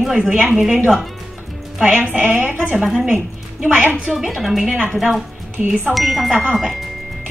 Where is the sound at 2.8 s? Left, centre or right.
Centre.